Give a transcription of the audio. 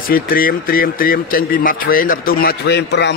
ស្វីត្រៀមត្រៀមត្រៀមចេញពីម៉ាត់ឆ្វេងដល់បន្ទុះម៉ាត់ឆ្វេង5។